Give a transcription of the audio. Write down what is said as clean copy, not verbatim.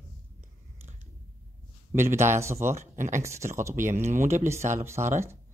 بالبداية صفر، انعكست القطبية من الموجب للسالب صارت.